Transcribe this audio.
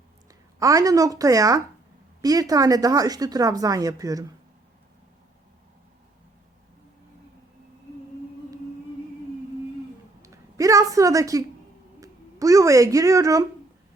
Aynı noktaya bir tane daha üçlü trabzan yapıyorum. Biraz sıradaki bu yuvaya giriyorum.